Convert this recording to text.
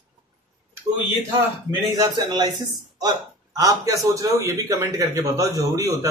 तो ये था मेरे हिसाब से एनालिसिस, और आप क्या सोच रहे हो ये भी कमेंट करके बताओ, जरूरी होता है।